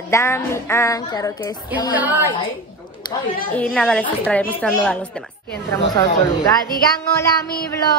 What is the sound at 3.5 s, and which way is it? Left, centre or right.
Speech, centre.